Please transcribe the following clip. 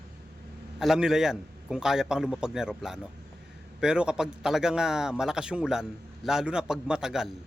Alam nila yan kung kaya pang lumapag na eroplano. Pero kapag talagang malakas yung ulan, lalo na pag matagal,